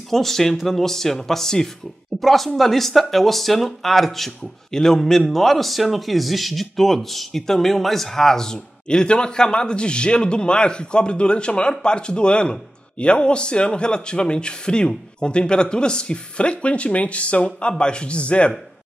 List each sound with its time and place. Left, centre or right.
0.1 s a man's voice: centre; by 18.5 s left